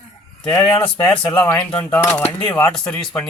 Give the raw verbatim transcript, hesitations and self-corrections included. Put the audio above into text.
தேவையான ஸ்பேர்ஸ் எல்லாம் வாங்கிட்டு வந்துட்டோம். வண்டி வாட்டர் சர்வீஸ் பண்ணி.